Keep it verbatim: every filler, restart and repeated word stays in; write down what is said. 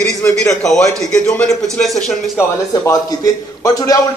Series में भी रखा हुआ है, ठीक है, जो मैंने पिछले सेशन में इसका हवाले से बात की थी। But today I will